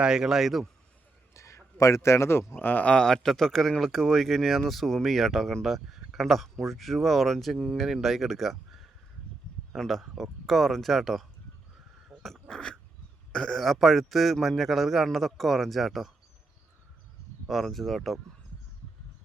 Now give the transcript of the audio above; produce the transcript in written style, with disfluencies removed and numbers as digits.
കായകളായതും പഴുത്തേണതും ആ അറ്റത്തൊക്കെ നിങ്ങൾക്ക് പോയി കഴിഞ്ഞാൽ ഒന്ന് സൂം ചെയ്യാം കേട്ടോ. കണ്ടോ, മുഴുവൻ ഓറഞ്ച് ഇങ്ങനെ ഉണ്ടായി കിടക്കുക. കണ്ടോ, ഒക്കെ ഓറഞ്ചാട്ടോ. ആ പഴുത്ത് മഞ്ഞ കളർ കാണുന്നതൊക്കെ ഓറഞ്ചാട്ടോ. ഓറഞ്ച് തോട്ടം.